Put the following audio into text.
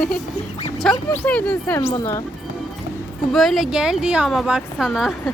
Çok mu sevdin sen bunu? Bu böyle gel diyor ama bak sana.